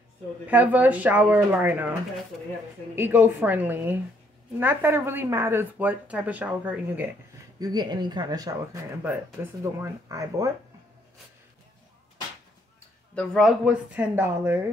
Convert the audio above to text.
Peva shower liner. Eco-friendly. Not that it really matters what type of shower curtain you get. You get any kind of shower curtain, but this is the one I bought. The rug was $10.